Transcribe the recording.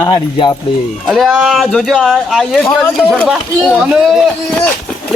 હારી ગયા આપણે. અલે આ જોજો, આ એ જ કિશોરભા. ઓને.